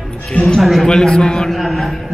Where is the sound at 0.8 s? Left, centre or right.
Centre.